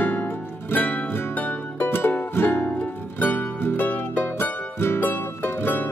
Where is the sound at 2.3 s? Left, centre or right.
Left.